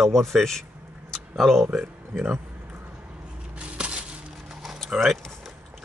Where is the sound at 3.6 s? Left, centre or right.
Right.